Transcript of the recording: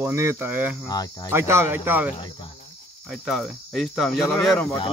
Bonita, Ahí está, ahí está, ahí está, ahí está. Ahí está, ahí está, ya la vieron, va.